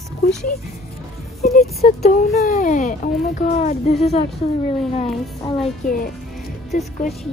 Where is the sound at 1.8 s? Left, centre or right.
Left.